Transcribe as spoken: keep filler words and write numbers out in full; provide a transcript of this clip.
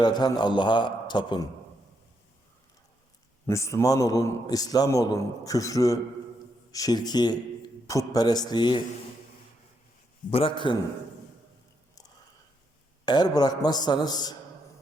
Yaratan Allah'a tapın. Müslüman olun, İslam olun, küfrü, şirki, putperestliği bırakın. Eğer bırakmazsanız